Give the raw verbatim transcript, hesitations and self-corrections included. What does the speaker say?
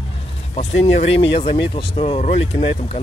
В последнее время я заметил, что ролики на этом канале